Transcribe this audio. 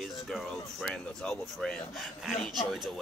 His girlfriend, that's our friend, and he showed it.